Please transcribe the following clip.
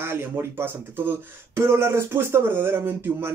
Y amor y paz ante todos. Pero la respuesta verdaderamente humana.